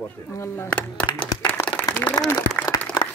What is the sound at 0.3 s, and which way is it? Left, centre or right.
Speech, left.